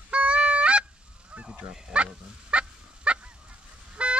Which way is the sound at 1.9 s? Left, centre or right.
Right.